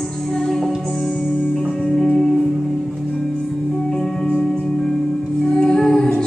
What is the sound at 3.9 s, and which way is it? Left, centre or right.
Music, centre.